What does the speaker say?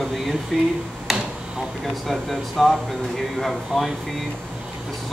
The infeed up against that dead stop, and then here you have a fine feed. This is